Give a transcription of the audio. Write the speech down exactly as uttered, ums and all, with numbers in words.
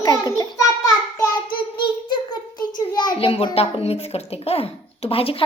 काय करते? लिंबू टाकून मिक्स करते का? तू भाजी खा.